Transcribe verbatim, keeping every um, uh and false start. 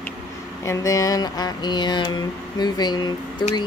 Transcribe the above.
And then I am moving three.